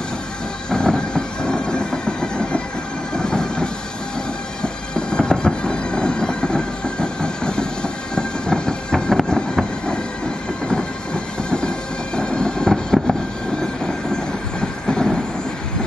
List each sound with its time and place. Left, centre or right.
0.7 s train: centre
12.2 s train: left
12.9 s vehicle: centre